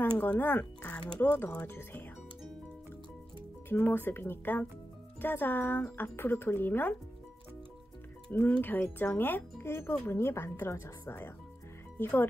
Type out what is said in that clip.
한 거는 안으로 넣어주세요. 뒷모습이니까 짜잔! 앞으로 돌리면 눈 결정의 일부분이 만들어졌어요. 이거를